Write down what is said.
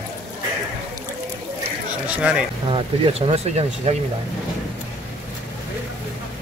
싱싱하네. 아, 드디어 전어 시즌 시작입니다.